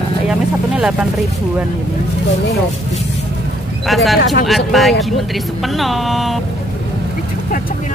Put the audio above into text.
Ayamnya satunya 8 ribuan ini. Pasar Jumat pagi Menteri Supeno.